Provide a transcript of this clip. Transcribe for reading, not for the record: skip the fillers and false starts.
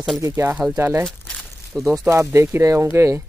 फसल की क्या हालचाल है। तो दोस्तों आप देख ही रहे होंगे।